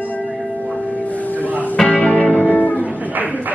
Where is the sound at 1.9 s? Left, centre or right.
Left.